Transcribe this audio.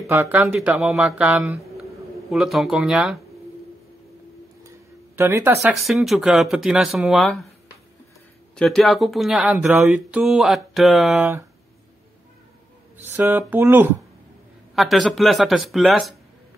Bahkan tidak mau makan ulet hongkongnya. Dan ini tak sexing juga betina semua. Jadi aku punya Andrao itu ada 10. Ada 11, ada 11.